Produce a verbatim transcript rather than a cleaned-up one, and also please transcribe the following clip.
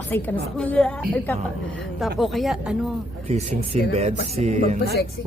Pasay ka na sa ay, kaka, tapos kaya ano, Kissing scene, bed scene. Magpa-sexy.